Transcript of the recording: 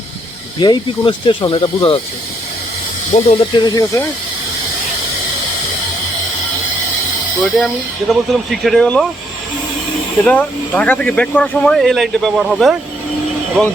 VIP কোনো station, এটা বোঝা যাচ্ছে। বলতে বলতে ট্রেন এসে গেছে। তো এটাই আমি যেটা বলছিলাম ঠিক সেটাই হলো, এটা ঢাকা থেকে ব্যাক করার সময় এই লাইনটা ব্যবহার হবে এবং।